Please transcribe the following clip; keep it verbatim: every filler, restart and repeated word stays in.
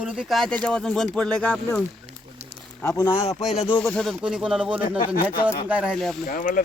बोलू ते काय त्याच्या वाचून बंद पडलंय का आपलं? आपण आ- पहिला दोघंच होतो, कोणी कोणाला बोलत नव्हतं, ह्याच्या वाचून काय राहिलंय आपलं? काय म्हणलं?